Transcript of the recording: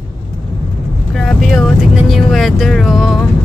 Grabe oh, tignan niyo yung weather oh.